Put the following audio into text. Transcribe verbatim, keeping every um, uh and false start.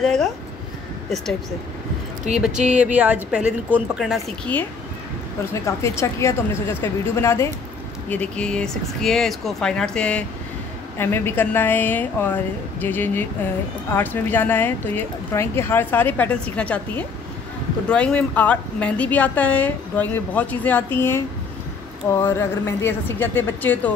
जाएगा इस टाइप से। तो ये बच्ची अभी आज पहले दिन कोन पकड़ना सीखी है और उसने काफ़ी अच्छा किया, तो हमने सोचा इसका वीडियो बना दें। ये देखिए, ये सिक्स की है, इसको फाइन आर्ट्स से एम ए भी करना है और जे जे आर्ट्स में भी जाना है। तो ये ड्राइंग के हर सारे पैटर्न सीखना चाहती है। तो ड्राइंग में आर्ट मेहंदी भी आता है, ड्राइंग में बहुत चीज़ें आती हैं और अगर मेहंदी ऐसा सीख जाते हैं बच्चे तो।